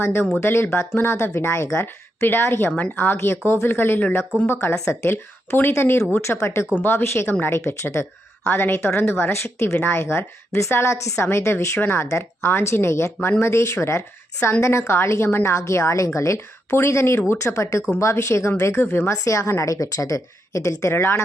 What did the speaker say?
வந்து முதலில் பத்மநாத விநாயகர், பிடாரியம்மன் ஆகிய கோவில்களில் உள்ள கும்ப கலசத்தில் புனித நீர் ஊற்றப்பட்டு கும்பாபிஷேகம் நடைபெற்றது. அதனைத் தொடர்ந்து வரசக்தி விநாயகர், விசாலாட்சி சமேத விஸ்வநாதர், ஆஞ்சநேயர், மன்மதேஸ்வரர், சந்தன காளியம்மன் ஆகிய ஆலயங்களில் புனித நீர் ஊற்றப்பட்டு கும்பாபிஷேகம் வெகு விமர்சையாக நடைபெற்றது. இதில் திரளான